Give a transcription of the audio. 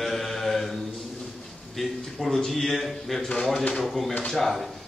di tipologie merceologiche o commerciali.